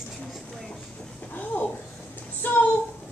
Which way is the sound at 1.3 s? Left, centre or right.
Left.